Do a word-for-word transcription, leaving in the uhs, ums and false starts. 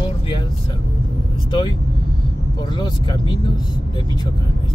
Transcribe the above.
Cordial saludo. Estoy por los caminos de Michoacán.